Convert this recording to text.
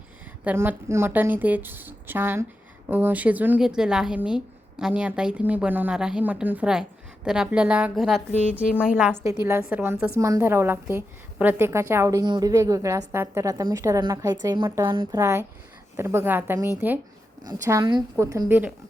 तर मटण इथे छान शिजवून घेतलेलं आहे मी आणि आता इथे मी बनवणार आहे मटण फ्राय. तर आपल्याला घरातली जी महिला असते तिला सर्वांचंच मन धरावं लागते, प्रत्येकाच्या आवडीनिवडी वेगवेगळ्या असतात. तर आता मिस्टरांना खायचं आहे मटण फ्राय. तर बघा आता मी इथे छान कोथिंबीर.